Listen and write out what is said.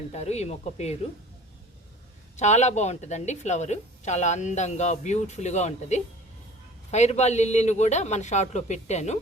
అంటారు ఈ మొక్క పేరు. చాలా బాగుంటుందండి ఫ్లవరు, చాలా అందంగా బ్యూటిఫుల్గా ఉంటుంది. ఫైర్ బాల్ లిల్లీని కూడా మన షార్ట్లో పెట్టాను.